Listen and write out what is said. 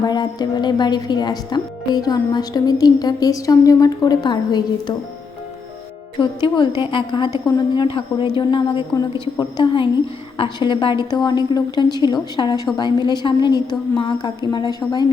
আবার রাত্রেবেলায় বাড়ি ফিরে আসতাম। এই জন্মাষ্টমীর দিনটা বেশ জমজমাট করে পার হয়ে যেত। সত্যি বলতে একা হাতে কোনোদিনও ঠাকুরের জন্য আমাকে কোনো কিছু করতে হয়নি। আসলে বাড়িতেও অনেক লোকজন ছিল, সারা সবাই মিলে সামলে নিত, মা কাকিমারা সবাই।